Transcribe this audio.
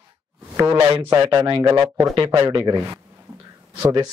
two lines at an angle of 45 degree. So this